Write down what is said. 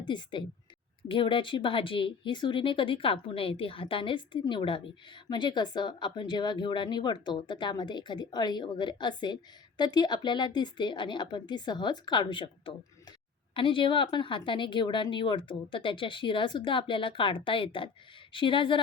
दिसते. घेवड्याची भाजी ही सुरीने कधी कापू नये, ती हातानेच ती निवडावी. म्हणजे कसं, आपण जेव्हा घेवडा निवडतो तर त्यामध्ये एखादी अळी वगैरे असेल तर ती आपल्याला दिसते आणि आपण ती सहज काढू शकतो. आणि जेव्हा आपण हाताने घेवडा निवडतो तर त्याच्या शिरासुद्धा आपल्याला काढता येतात. शिरा जर